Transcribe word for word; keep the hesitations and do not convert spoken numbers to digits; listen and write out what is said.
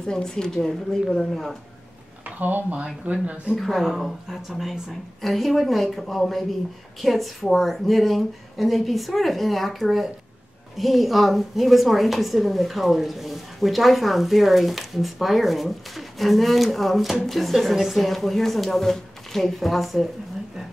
Things he did, believe it or not. Oh my goodness. Incredible. Wow, that's amazing. And he would make, oh, maybe kits for knitting, and they'd be sort of inaccurate. He, um, he was more interested in the coloring, which I found very inspiring. And then, um, just as an example, here's another Kaffe Fassett. I like that.